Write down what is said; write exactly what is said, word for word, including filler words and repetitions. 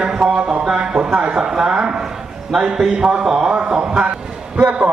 ยงพอต่อการขนถ่ายสัตว์น้ำในปีพศ สองพัน เพื่อก่อ